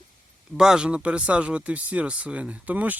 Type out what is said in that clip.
Бажано пересаджувати всі рослини, тому що